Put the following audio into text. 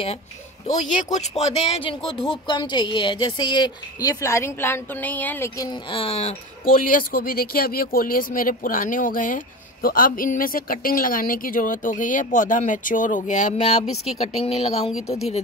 है। तो ये कुछ पौधे हैं जिनको धूप कम चाहिए है, जैसे ये फ्लावरिंग प्लांट तो नहीं है, लेकिन कोलियस को भी देखिए, अब ये कोलियस मेरे पुराने हो गए हैं, तो अब इनमें से कटिंग लगाने की ज़रूरत हो गई है, पौधा मैच्योर हो गया है। मैं अब इसकी कटिंग नहीं लगाऊंगी तो धीरे।